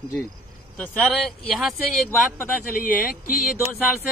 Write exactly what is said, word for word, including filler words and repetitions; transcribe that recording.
जी। तो सर यहाँ से एक बात पता चली है कि ये दो साल से।